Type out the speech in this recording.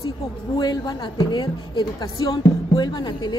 Hijos vuelvan a tener educación, vuelvan a tener.